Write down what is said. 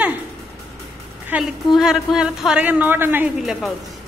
ଖାଲି କୁହାର କୁହାର ଥରକେ 9ଟା ନାହିଁ ପିଲା ପାଉଛି।